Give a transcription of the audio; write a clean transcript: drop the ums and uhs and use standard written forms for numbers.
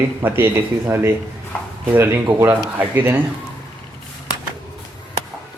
ಮತ್ತು ಡಿಸ್ಕ್ರಿಪ್ಷನಲ್ಲಿ ಇದರ ಲಿಂಕು ಕೂಡ ಹಾಕಿದ್ದೇನೆ.